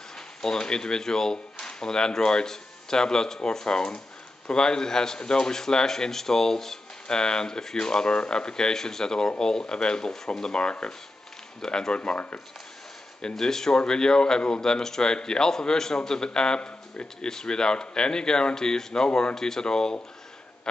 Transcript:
On an Android tablet or phone, provided it has Adobe Flash installed and a few other applications that are all available from the market, the Android market. In this short video I will demonstrate the alpha version of the app. It is without any guarantees, no warranties at all.